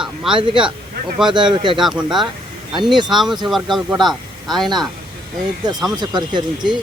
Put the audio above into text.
మాదిగ ఉపాధ్యాయులకే కాకుండా అన్ని సామాజిక వర్గాలు కూడా ఆయన సమస్య పరిష్కరించి.